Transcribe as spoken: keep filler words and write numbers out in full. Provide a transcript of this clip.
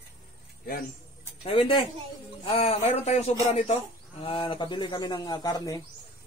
Yan. Nay Wendy, ah, mayroon tayong sobra nito. Ah, napabili kami ng ah, karne.